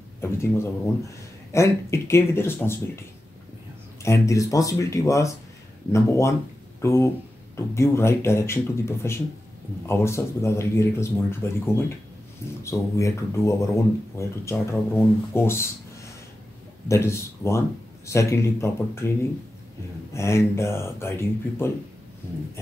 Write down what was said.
Everything was our own. And it came with a responsibility. And the responsibility was, number one, to give right direction to the profession ourselves, because earlier it was monitored by the government. So we had to do our own, we had to chart our own course. That is one. Secondly, proper training and guiding people.